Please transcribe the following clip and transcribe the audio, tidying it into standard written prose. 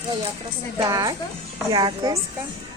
Твоя краса. Так, дякую.